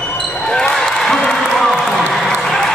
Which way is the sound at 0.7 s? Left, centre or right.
Centre.